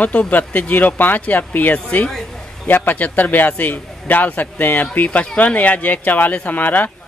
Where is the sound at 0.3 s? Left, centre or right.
Left.